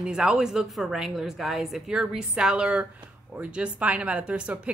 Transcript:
These, I always look for Wranglers, guys. If you're a reseller or you just find them at a thrift store, pick